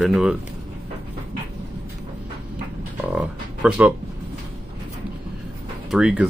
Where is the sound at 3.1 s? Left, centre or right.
Centre.